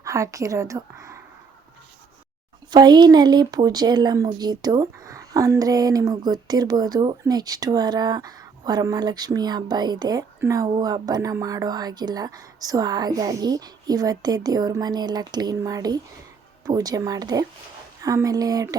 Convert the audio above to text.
ಹಾಕಿರೋದು. ಫೈನಲಿ ಪೂಜೆ ಎಲ್ಲ ಮುಗೀತು. ಅಂದರೆ ನಿಮಗೆ ಗೊತ್ತಿರ್ಬೋದು, ನೆಕ್ಸ್ಟ್ ವಾರ ವರಮಹಾಲಕ್ಷ್ಮಿ ಹಬ್ಬ ಇದೆ. ನಾವು ಹಬ್ಬನ ಮಾಡೋ ಹಾಗಿಲ್ಲ. ಸೊ ಹಾಗಾಗಿ ಇವತ್ತೇ ದೇವ್ರ ಮನೆಯೆಲ್ಲ ಕ್ಲೀನ್ ಮಾಡಿ ಪೂಜೆ ಮಾಡಿದೆ. ಆಮೇಲೆ.